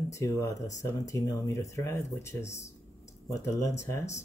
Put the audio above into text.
To the 17 millimeter thread, which is what the lens has.